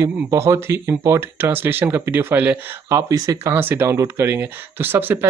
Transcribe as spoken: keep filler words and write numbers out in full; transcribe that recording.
बहुत ही important translation का P D F file है, आप इसे कहाँ से डाउनलोड करेंगे। तो सबसे पहले।